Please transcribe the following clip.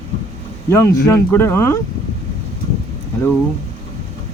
Yang siang kude, huh? Hello.